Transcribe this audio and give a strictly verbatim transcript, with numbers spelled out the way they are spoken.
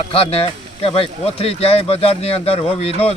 આખાને કે ભાઈ, કોથળી ક્યાંય બજારની અંદર હોવી ન.